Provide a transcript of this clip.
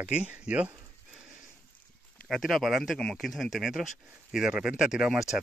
Aquí, yo. Ha tirado para adelante como 15-20 metros y de repente ha tirado marcha.